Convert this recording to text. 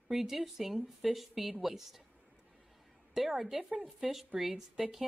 Reducing fish feed waste. There are different fish breeds that can